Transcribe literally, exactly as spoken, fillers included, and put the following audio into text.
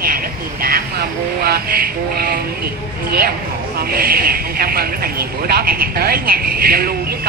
Nhà rất nhiều đã mua mua mua gì mua vé ủng hộ con nha cả nhà, con cảm ơn rất là nhiều. Bữa đó cả nhà tới nha, giao lưu với con.